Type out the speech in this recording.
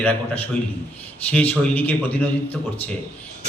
Terracotta শৈলী, সেই শৈলীকে প্রতিনিধিত্ব করছে।